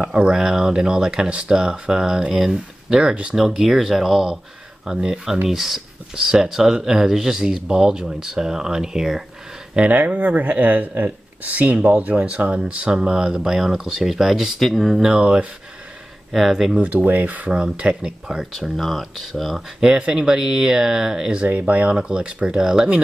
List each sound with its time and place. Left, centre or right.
0.0 s speech: right
9.8 s speech: right; by 15.1 s centre
15.1 s speech: right
16.3 s speech: centre
16.8 s speech: right
18.5 s speech: centre
19.8 s speech: centre
21.5 s speech: right